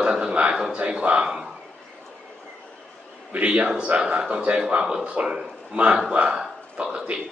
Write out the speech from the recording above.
ท่านทั้งหลายต้องใช้ความ วิริยะอุตสาหะต้องใช้ความอดทนมากกว่าปกติ